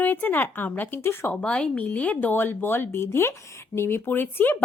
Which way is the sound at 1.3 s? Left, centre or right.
Centre.